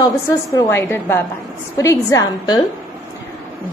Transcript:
Services provided by banks. For example,